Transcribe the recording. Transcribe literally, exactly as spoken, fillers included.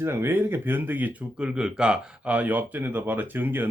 왜 이렇게 변덕이 주끌걸까? 아, 요 앞전에도 바로 전기.